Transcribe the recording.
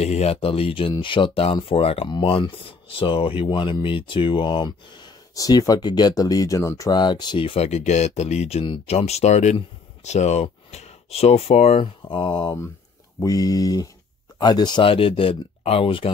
He had the Legion shut down for like a month, so he wanted me to see if I could get the Legion on track, see if I could get the Legion jump started. So far, I decided that I was going